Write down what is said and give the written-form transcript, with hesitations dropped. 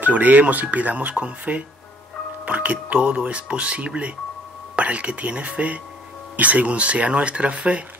Que oremos y pidamos con fe, porque todo es posible para el que tiene fe, y según sea nuestra fe,